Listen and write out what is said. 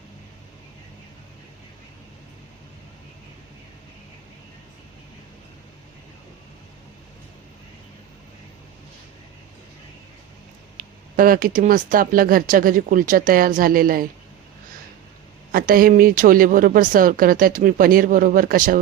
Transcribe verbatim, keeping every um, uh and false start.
बघा किती मस्त आपला घरच्या घरी कुलचा तयार झालेला आहे. आता हे मी छोलेबरोबर सर्व करत आहे, तुम्ही पनीर बरोबर कशावर.